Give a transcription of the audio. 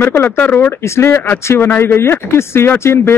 मेरे को लगता है रोड इसलिए अच्छी बनाई गई है कि सियाचिन।